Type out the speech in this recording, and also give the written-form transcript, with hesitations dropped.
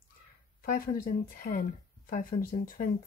510, 520.